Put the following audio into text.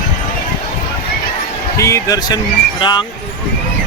ही दर्शन रांग.